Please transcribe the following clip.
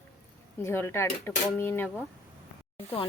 ঝোলটা আর একটু কমিয়ে নেব। কিন্তু।